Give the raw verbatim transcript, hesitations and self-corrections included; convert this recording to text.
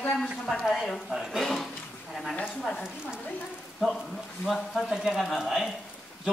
Nuestro embarcadero. ¿Para qué? Para amarrar su barca aquí cuando venga. No, no, no hace falta que haga nada, ¿eh? Yo